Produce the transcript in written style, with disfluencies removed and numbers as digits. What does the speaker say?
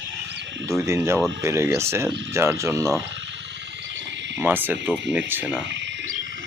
2 দিন যাবৎ বেড়ে গেছে, যার জন্য মাছের টোপ নিচ্ছে না।